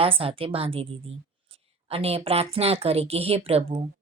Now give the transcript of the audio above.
સાથે બાંધી દીધી અને પ્રાર્થના કરી કે હે પ્રભુ.